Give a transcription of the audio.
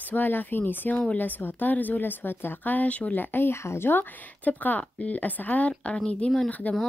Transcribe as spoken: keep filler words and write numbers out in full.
سواء la finition ولا سواء طرز ولا سواء تعقاش ولا اي حاجة. تبقى الأسعار راني ديما نخدمهم.